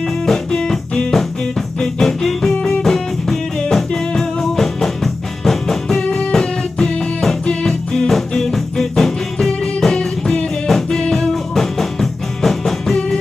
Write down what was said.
Do do do do do do do do do do do.